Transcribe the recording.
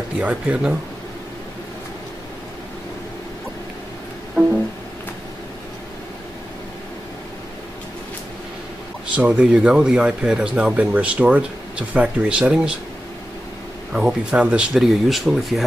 The iPad now. So there you go, the iPad has now been restored to factory settings. I hope you found this video useful. If you